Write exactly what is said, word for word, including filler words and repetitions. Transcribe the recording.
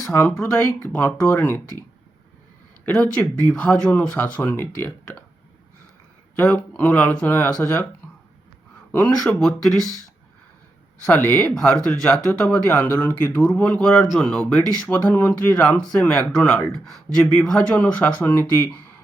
সাম্প্রদায়িক বাটোয়ারা নীতি, এটা হচ্ছে বিভাজন ও শাসন নীতি একটা। যাই হোক, মূল আলোচনায় আসা যাক। উনিশশো বত্রিশ সালে ভারতের জাতীয়তাবাদী আন্দোলনকে দুর্বল করার জন্য ব্রিটিশ প্রধানমন্ত্রী রামসে ম্যাকডোনাল্ড যে বিভাজন ও শাসন নীতি।